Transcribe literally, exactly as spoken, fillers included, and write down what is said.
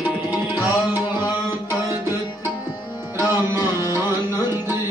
Rama Bhagat Ramanand.